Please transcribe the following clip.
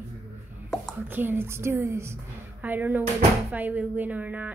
Okay, let's do this. I don't know whether if I will win or not.